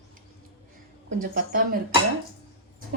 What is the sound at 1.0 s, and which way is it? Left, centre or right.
Speech, right.